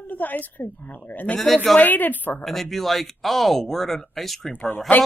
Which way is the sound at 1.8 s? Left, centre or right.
Left.